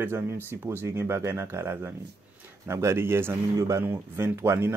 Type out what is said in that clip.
Zanmi m sipoze gen bagay nan kay la zanmi m. N ap gade yè zanmi m yo ba nou 23 ni nan.